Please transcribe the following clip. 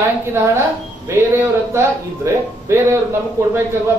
ಬ್ಯಾಂಕಿನ ಹಣ ಬೇರೆಯವ್ರ ಹತ್ರ ಇದ್ರೆ ಬೇರೆಯವ್ರು ನಮ್ಗೆ ಕೊಡ್ಬೇಕಲ್ವಾ?